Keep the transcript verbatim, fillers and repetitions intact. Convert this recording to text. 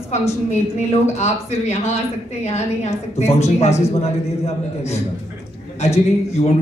Function में इतने लोग, आप सिर्फ यहाँ आ सकते हैं, यहाँ नहीं आ सकते। तो फंक्शन पासेस बना के दिए थे आपने, क्या किया था? Actually, you want.